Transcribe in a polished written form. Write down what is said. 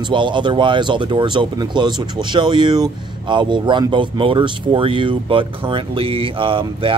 Well, otherwise, all the doors open and close, which we'll show you. We'll run both motors for you, but currently that